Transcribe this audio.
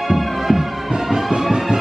(no speech)